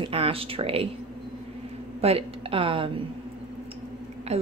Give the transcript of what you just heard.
An ashtray, but I